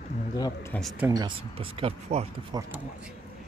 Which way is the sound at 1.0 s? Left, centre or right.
Centre.